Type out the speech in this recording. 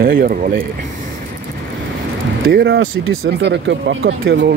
நேயர்களே, தேரா சிட்டி சென்டருக்கு பக்கத்தில்.